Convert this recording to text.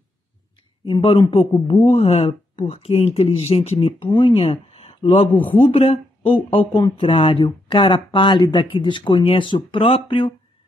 Embora um pouco burra, porque inteligente me punha, logo rubra ou, ao contrário, cara pálida que desconhece o próprio.